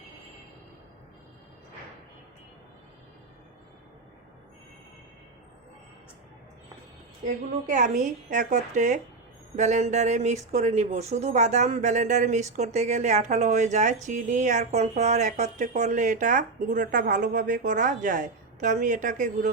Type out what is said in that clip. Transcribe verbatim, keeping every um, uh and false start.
এগুলোকে আমি একত্রে ব্লেন্ডারে মিক্স করে নিব। শুধু বাদাম ব্লেন্ডারে মিক্স করতে গেলে আঠালো হয়ে যায়, চিনি আর কর্নফ্লাওয়ার একত্রে করলে এটা গুঁড়োটা ভালোভাবে করা যায়। তো আমি এটাকে গুঁড়ো।